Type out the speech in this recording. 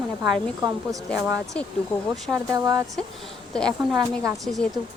মানে vermi compost দেওয়া আছে, একটু গোবর সার দেওয়া আছে। তো এখন আর আমি গাছে যেহেতু